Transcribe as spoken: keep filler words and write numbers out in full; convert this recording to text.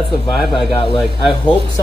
That's the vibe I got. Like, I hope